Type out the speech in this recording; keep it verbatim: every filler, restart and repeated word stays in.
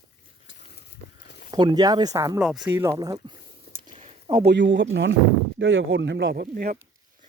พ่นยาไปสามหลอบสี่หลอบแล้วครับ เอาบอยู่ครับหนอน เดี๋ยวจะพ่นให้รอบครับนี่ครับ